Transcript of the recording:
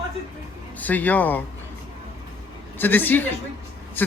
Це як? Це десь їх. Це